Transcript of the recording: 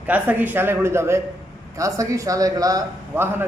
ಖಾಸಗಿ ಶಾಲೆಗಳಿದ್ದಾವೆ. ಖಾಸಗಿ ಶಾಲೆಗಳ ವಾಹನ.